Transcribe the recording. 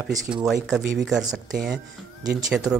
आप इसकी बुआई कभी भी कर सकते हैं। जिन क्षेत्रों।